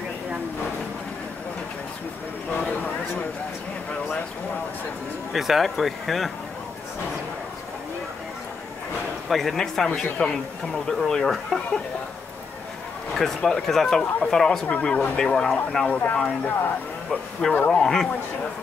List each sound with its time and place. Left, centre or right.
2.6 s a sound: centre
5.3 s speech: centre
9.3 s speech: centre
13.1 s speech: centre
16.4 s speech: left
17.1 s speech: centre